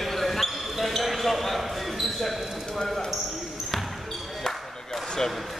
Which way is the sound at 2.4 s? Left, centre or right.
Centre.